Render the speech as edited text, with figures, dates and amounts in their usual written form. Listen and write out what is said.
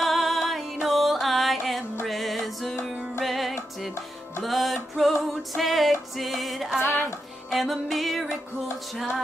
Final. I am resurrected, blood protected. I am a miracle child.